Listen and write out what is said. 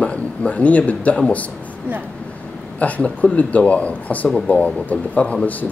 معنية بالدعم والصرف. نعم. إحنا كل الدوائر حسب الضوابط اللي قرها مجلس.